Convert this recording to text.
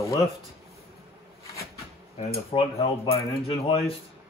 Lift, and the front held by an engine hoist.